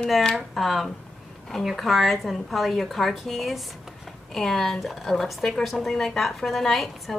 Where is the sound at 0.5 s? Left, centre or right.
Centre.